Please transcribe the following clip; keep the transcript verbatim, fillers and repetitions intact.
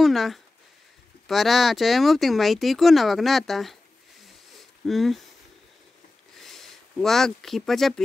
Para chayamuptin maytuykuna waknata. Mm. Wak qipachapi.